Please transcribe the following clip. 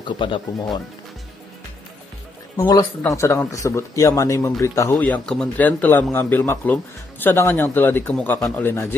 Kepada pemohon. Mengulas tentang cadangan tersebut, Yamani memberitahu yang kementerian telah mengambil maklum cadangan yang telah dikemukakan oleh Najib.